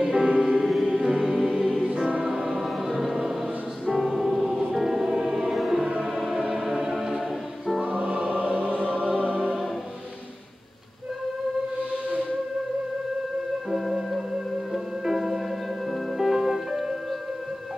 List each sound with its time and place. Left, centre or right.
0.0 s music: centre
2.0 s music: right
2.5 s music: centre
7.8 s music: right
8.9 s music: left
9.2 s music: right
13.7 s music: centre